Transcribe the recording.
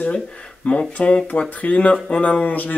Serré, menton, poitrine, on allonge les